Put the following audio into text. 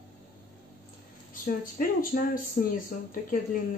Все, теперь начинаю снизу. Такие длинные.